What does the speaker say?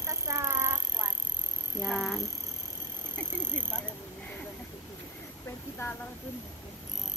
Sa kwan. Yan. Diba? $20 dun eh.